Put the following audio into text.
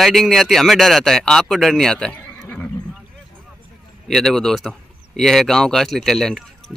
Riding नहीं आती, हमें डर आता है, आपको डर नहीं आता है। ये देखो दोस्तों, ये है गांव का असली टैलेंट।